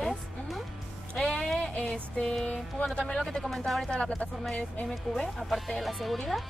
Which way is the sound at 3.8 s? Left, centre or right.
Left.